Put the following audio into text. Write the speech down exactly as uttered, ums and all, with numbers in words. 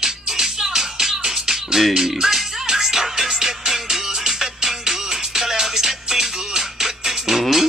Yeah. Mm-hmm.